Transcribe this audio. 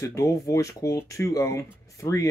It's a dual voice coil 2 ohm 3